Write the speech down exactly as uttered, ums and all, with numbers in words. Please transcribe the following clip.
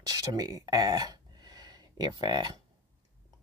To me, uh, if, uh,